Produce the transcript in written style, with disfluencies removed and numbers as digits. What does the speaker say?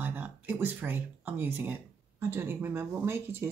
Buy that. It was free. I'm using it. I don't even remember what make it is.